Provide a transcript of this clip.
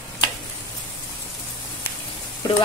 ఇప్పుడు